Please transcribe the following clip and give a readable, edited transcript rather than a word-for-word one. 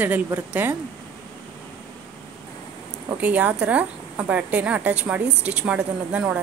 ಸೈಡಲ್ಲಿ ಬರುತ್ತೆ. ಓಕೆ, ಯಾವ ಥರ ಆ ಬಟ್ಟೆನ ಅಟ್ಯಾಚ್ ಮಾಡಿ ಸ್ಟಿಚ್ ಮಾಡೋದು ಅನ್ನೋದನ್ನ ನೋಡೋಣ.